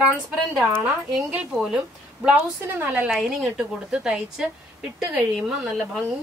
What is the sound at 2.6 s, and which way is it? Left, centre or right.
Speech, right.